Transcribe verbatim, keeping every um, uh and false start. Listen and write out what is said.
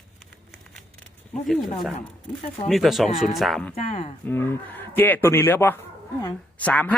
บ่มีเบาเฒ่ามีแต่สอง มีแต่สองศูนย์สาม จ้า อืมเจ๊ตัวนี้เหลือปะ อิหยัง สาม